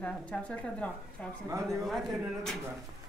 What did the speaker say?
چاپ سر درا، چاپ سر. ما دیگه.